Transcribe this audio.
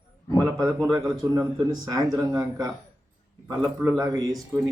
మళ్ళీ 11 రకాల చూర్ణంతో సాయంత్రం కాక పళ్ళపుల్లలాగా వేసుకొని.